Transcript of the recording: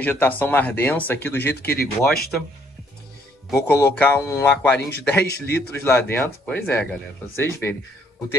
Vegetação mais densa aqui, do jeito que ele gosta. Vou colocar um aquarinho de 10 litros lá dentro. Pois é, galera, pra vocês verem. O